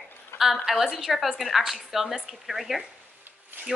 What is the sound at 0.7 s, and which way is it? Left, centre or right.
A woman's voice, centre.